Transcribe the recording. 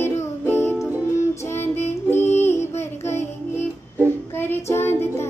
में तुम चांदनी भर गए, कर चांद।